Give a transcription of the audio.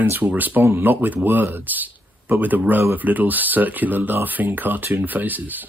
Will respond not with words, but with a row of little circular laughing cartoon faces.